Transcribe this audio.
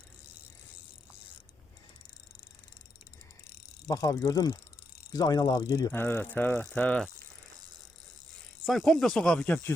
Bak abi, gördün mü? Bize aynalı abi geliyor. Evet. Sen komple sok abi kepçeyi.